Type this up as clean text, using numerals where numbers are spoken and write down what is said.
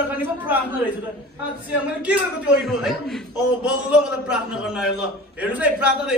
गर्ने पो प्रार्थना रहेछ त। अच्छा, मैले के गरेको त्यो अघिको है? ओ बल्ल मलाई प्रार्थना गर्न आयो। ल हेर्नुहोस् है, प्रार्थना त।